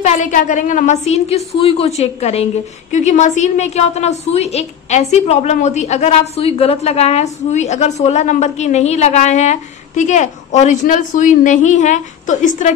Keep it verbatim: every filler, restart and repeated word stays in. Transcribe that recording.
पहले क्या करेंगे ना, मशीन की सुई को चेक करेंगे, क्योंकि मशीन में क्या होता है ना, सुई एक ऐसी प्रॉब्लम होती है, अगर आप सुई गलत लगाए हैं, सुई अगर सोलह नंबर की नहीं लगाए हैं, ठीक है, ओरिजिनल सुई नहीं है, तो इस तरह।